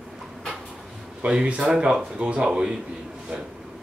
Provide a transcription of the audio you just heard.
But if his talent goes out, will it be like?